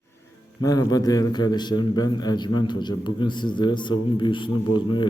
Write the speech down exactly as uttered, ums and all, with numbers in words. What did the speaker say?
Merhaba değerli kardeşlerim, ben Ercüment Hoca. Bugün sizlere sabun büyüsünü bozmayı